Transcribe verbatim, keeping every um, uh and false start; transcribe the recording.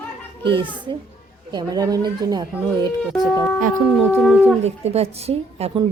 কে এসছে। ক্যামেরাম্যানের জন্য এখনও ওয়েট করছে। এখন নতুন নতুন দেখতে পাচ্ছি এখন।